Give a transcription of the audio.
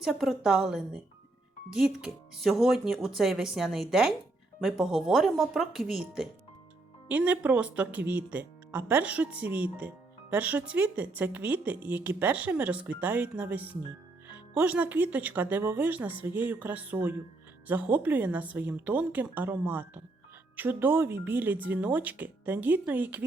Проталини. Дітки, сьогодні у цей весняний день ми поговоримо про квіти. І не просто квіти, а першоцвіти. Першоцвіти – це квіти, які першими розквітають навесні. Кожна квіточка дивовижна своєю красою, захоплює нас своїм тонким ароматом. Чудові білі дзвіночки тендітної квітки.